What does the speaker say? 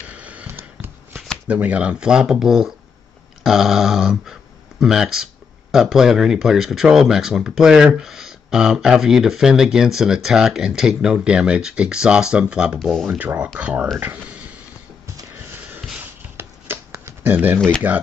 Then we got Unflappable. Max play under any player's control, max 1 per player. After you defend against an attack and take no damage, exhaust Unflappable and draw a card. And then we got